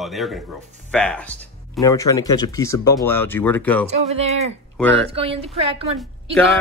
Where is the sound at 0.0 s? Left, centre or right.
Centre.